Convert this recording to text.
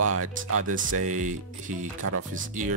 But others say he cut off his ear.